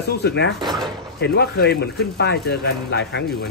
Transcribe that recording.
สู้ศึกนะ เห็นว่าเคยเหมือนขึ้นป้ายเจอกันหลายครั้งอยู่เหมือน